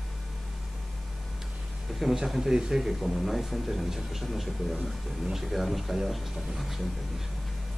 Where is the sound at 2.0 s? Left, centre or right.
Centre.